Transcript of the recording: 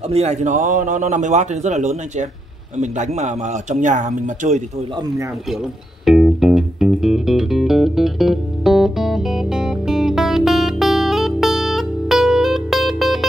Âm ly này thì nó 50W thì rất là lớn anh chị em. Mình đánh mà ở trong nhà mình mà chơi thì thôi nó âm nhà một cửa luôn.